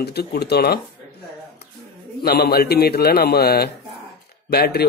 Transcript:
வந்துட்டு கொடுத்தோன்னா நம்ம மல்டிமீட்டரில் நம்ம பேட்டரி.